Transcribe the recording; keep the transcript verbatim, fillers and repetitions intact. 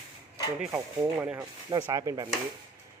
ตรงที่เขาโค้งมาเนี่ยครับ ด้านซ้ายเป็นแบบนี้